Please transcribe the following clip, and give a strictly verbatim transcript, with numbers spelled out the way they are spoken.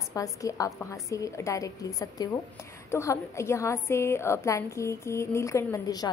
आसपास के, आप वहाँ से डायरेक्ट ले सकते हो। तो हम यहाँ से प्लान किए कि नीलकंठ मंदिर जा।